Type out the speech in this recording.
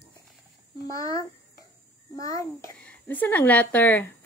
Mag. Mag. Unsa nang letter?